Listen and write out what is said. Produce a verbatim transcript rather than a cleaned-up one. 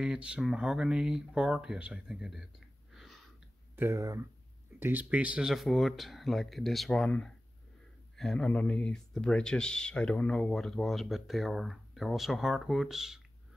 It's a mahogany board. Yes, I think I did. The these pieces of wood, like this one, and underneath the bridges, I don't know what it was, but they are they're also hardwoods.